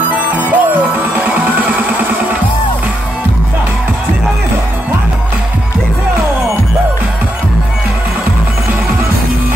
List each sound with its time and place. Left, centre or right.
0.1 s music: centre